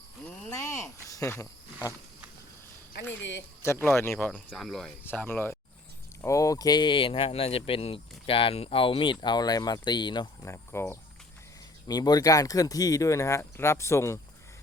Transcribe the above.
แน่ อันนี้ดี จักร้อยนี่พอ 300 300โอเคนะฮะ น่าจะเป็นการเอามีดเอาอะไรมาตีเนาะนะครับก็มีบริการเคลื่อนที่ด้วยนะฮะ รับส่ง